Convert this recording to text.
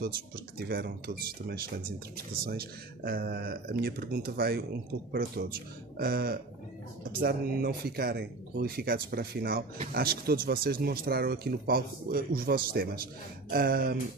Todos, porque tiveram todos também excelentes interpretações. A minha pergunta vai um pouco para todos. Apesar de não ficarem qualificados para a final, acho que todos vocês demonstraram aqui no palco os vossos temas.